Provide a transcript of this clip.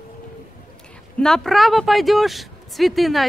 Направо пойдешь, цветы